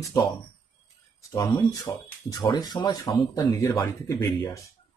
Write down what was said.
Storm, storm mean ঝড়। ঝড়ের সময় শামুক তার নিজের বাড়ি থেকে বেরিয়ে আসে।